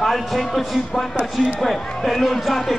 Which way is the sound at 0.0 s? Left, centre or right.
Centre.